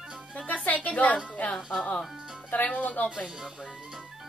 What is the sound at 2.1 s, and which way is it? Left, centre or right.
Music, centre.